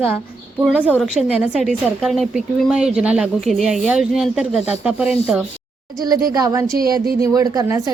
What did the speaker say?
पूर्ण संरक्षण देण्यासाठी सरकारने पीक विमा योजना लागू केली आहे. या योजनेअंतर्गत आतापर्यंत जिल्ह्यातील गावांची यादी निवड करण्यासाठी.